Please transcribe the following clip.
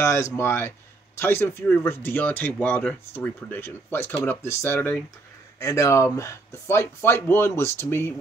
Guys my Tyson Fury versus Deontay Wilder 3 prediction. Fight's coming up this Saturday. And the fight one was, to me,